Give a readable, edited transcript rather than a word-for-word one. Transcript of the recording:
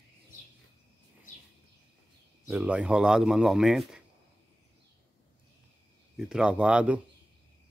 Ele lá enrolado manualmente e travado.